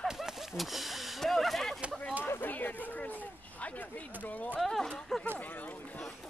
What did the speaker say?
No, that's weird. I can be normal.